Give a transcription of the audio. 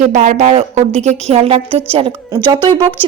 বারবার ওর দিকে খেয়াল রাখতে হচ্ছে, আর যতই বকছি।